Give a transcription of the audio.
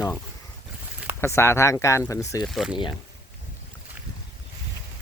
น้อง ภาษาทางการเพิ่นชื่อต้นอีหยัง